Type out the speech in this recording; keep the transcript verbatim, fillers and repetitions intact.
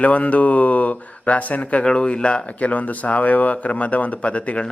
ಕೆಲವೊಂದು ರಾಸಾಯನಿಕಗಳು ಇಲ್ಲ ಕೆಲವೊಂದು ಸಾವಯವ ಕ್ರಮದ ಒಂದು ಪದ್ಧತಿಗಳನ್ನ.